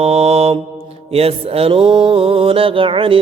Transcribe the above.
يسألونك عن.